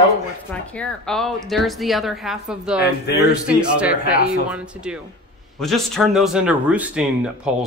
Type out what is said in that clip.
What's back here? Oh, there's the other half of the roosting stick that you wanted to do. We'll just turn those into roosting poles.